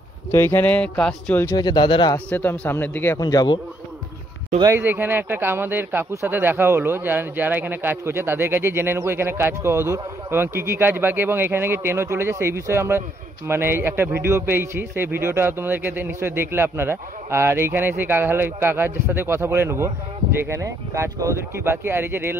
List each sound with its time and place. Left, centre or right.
0.3 s speech: left
0.7 s speech: centre
1.5 s speech: left
2.1 s speech: left
3.2 s speech: left
4.6 s a man's voice: right